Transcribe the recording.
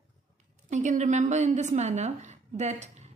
You can remember in this manner that